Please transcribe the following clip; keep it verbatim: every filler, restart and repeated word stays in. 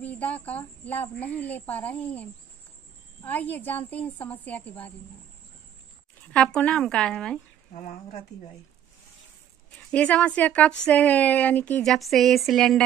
सुविधा का लाभ नहीं ले पा रहे हैं। आइए जानते हैं समस्या के बारे में। आपको नाम क्या है भाई? हमारा रति भाई। ये समस्या कब से है, यानी कि जब से ये सिलेंडर?